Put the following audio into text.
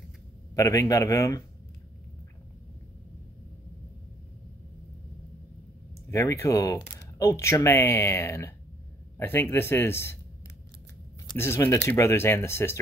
Bada bing, bada boom. Very cool. Ultraman. I think this is when the two brothers and the sister